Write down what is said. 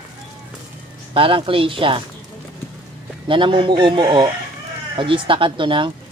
Parang clay siya na namumuo-muo. Pag-istakan to ng